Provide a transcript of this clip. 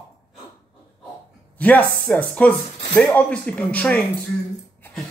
Yes, because they obviously been trained.